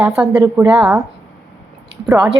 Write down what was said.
Staff అందరూ కూడా project.